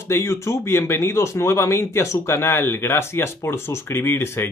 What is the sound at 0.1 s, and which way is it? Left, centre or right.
Speech, left.